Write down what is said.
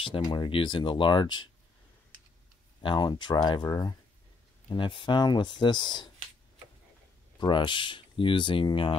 Then we're using the large Allen driver. And I found with this brush, using